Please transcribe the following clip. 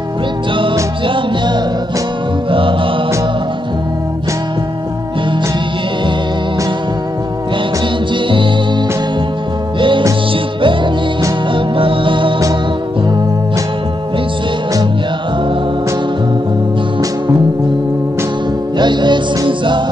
ခရစ်တော်ဘုရားမြတ်ကိုသာ ယုံကြည်ရင် ကယ်တင်ခြင်း ယေရှုပဲနိအမှန် မိတ်ဆွေအများ ရယေရှုသာ။